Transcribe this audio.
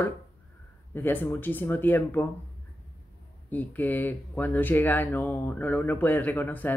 Desde hace muchísimo tiempo y que cuando llega no puede reconocer.